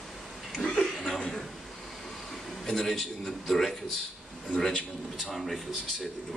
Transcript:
And in the records, in the regiment, the battalion records, it said that they